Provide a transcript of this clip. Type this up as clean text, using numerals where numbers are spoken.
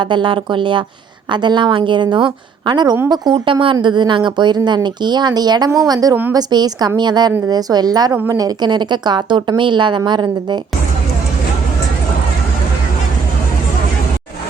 அதெல்லாம் இருக்கும் இல்லையா, அதெல்லாம் வாங்கியிருந்தோம். ஆனால் ரொம்ப கூட்டமாக இருந்தது நாங்கள் போயிருந்த அன்றைக்கி. அந்த இடமும் வந்து ரொம்ப ஸ்பேஸ் கம்மியாக தான் இருந்தது. ஸோ எல்லோரும் ரொம்ப நெருக்க நெருக்க காத்தோட்டமே இல்லாத மாதிரி இருந்தது.